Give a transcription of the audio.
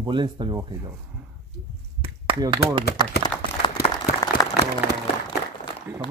امبولانس ته مې وخېژول. په یو 2 ورځې پس.